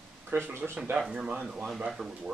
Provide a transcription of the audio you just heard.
Chris, was there some doubt in your mind that linebacker would work?